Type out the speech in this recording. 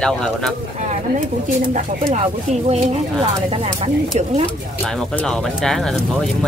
Đâu hả cô Năm? À, nó lấy Củ Chi, Năm đặt một cái lò Củ Chi quen á, cái lò này ta làm bánh chuẩn lắm. Tại một cái lò bánh tráng ở thành phố Hồ Chí Minh.